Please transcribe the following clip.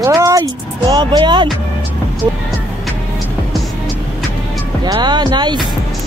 Ay! Kuha ba yan? Yan, nice.